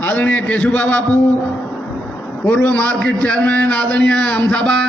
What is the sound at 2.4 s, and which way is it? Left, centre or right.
A man's voice, centre.